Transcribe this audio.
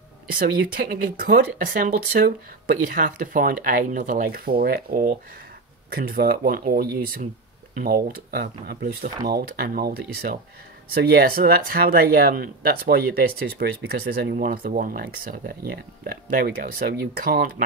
So you technically could assemble two, but you'd have to find another leg for it, or convert one, or use some mold, a Bluestuff mold, and mold it yourself. So yeah, so that's how they, that's why there's two sprues, because there's only one of the one leg, so that, yeah, there we go. So you can't